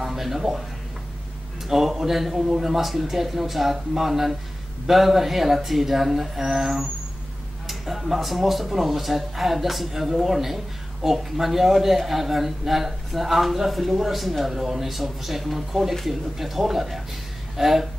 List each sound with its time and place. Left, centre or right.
0.0 s speech: centre
1.7 s speech: centre